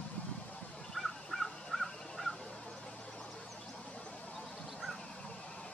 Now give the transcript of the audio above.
(no speech)